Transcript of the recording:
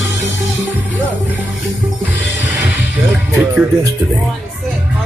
Pick your destiny.